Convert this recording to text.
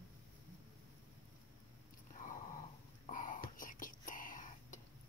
Oh, look at that.